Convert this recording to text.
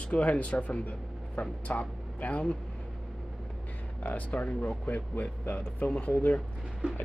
Just go ahead and start from top down. Starting real quick with the filament holder. I